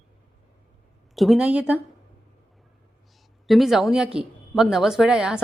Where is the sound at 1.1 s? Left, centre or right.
Centre.